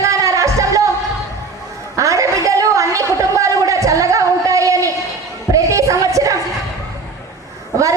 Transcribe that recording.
తెలంగాణ రాష్ట్రంలో ఆడబిడ్డలు అన్ని కుటుంబాలు కూడా చల్లగా ఉంటాయి అని ప్రతి సంవత్సరం.